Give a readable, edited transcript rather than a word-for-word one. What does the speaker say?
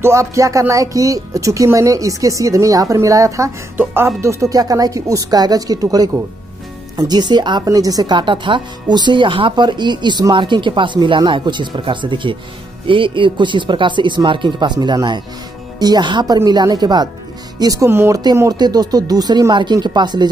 तो अब क्या करना है कि चूंकि मैंने इसके सीध में यहाँ पर मिलाया था, तो अब दोस्तों क्या करना है कि उस कागज के टुकड़े को जिसे आपने जैसे काटा था उसे यहाँ पर इस मार्किंग के पास मिलाना है, कुछ इस प्रकार से। देखिए ये कुछ इस प्रकार से इस मार्किंग के पास मिलाना है। यहाँ पर मिलाने के बाद इसको मोड़ते मोड़ते दोस्तों दूसरी मार्किंग के पास ले।